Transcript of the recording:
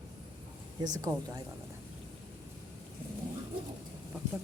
Yazık oldu hayvana da. Bak bak.